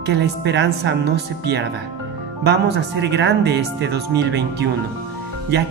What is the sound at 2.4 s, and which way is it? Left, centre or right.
Speech, centre.